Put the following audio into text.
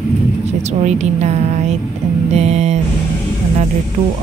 So it's already night, and then another 2